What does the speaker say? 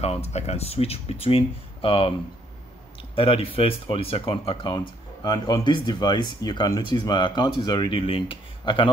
Account. I can switch between either the first or the second account. And on this device, you can notice my account is already linked. I can